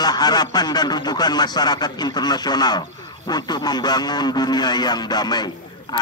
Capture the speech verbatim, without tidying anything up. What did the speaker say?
Harapan dan rujukan masyarakat internasional untuk membangun dunia yang damai.